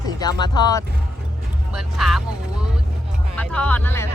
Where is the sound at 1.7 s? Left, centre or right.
Centre.